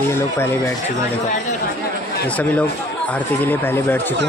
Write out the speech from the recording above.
ये लोग पहले ही बैठ चुके हैं, देखो ये सभी लोग आरती के लिए पहले बैठ चुके हैं।